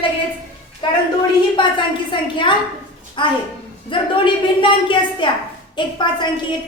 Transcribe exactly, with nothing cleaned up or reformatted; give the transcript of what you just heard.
लगेच, कारण दोन्हीही पाच अंकी संख्या आहे. जर दोन्ही भिन्न अंकी असत्या, एक पाच अंकी, एक.